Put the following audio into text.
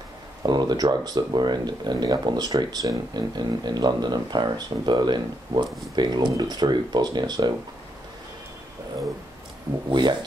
A lot of the drugs that were ending up on the streets in London and Paris and Berlin were being laundered through Bosnia, so we